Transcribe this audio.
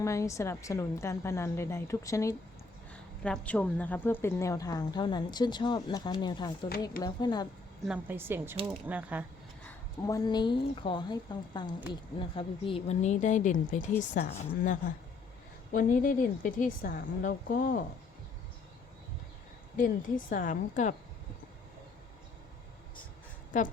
ไม่สนับสนุนการพนันใด ๆ ทุกชนิด รับชมนะคะ เพื่อเป็นแนวทางเท่านั้นชื่นชอบนะคะ แนวทางตัวเลขแล้วค่อยนำไปเสี่ยงโชคนะคะ วันนี้ขอให้ปังๆอีกนะคะพี่ๆวันนี้ได้เด่นไปที่3นะคะ วันนี้ได้เด่นไปที่3แล้วก็ เด่นที่3กับ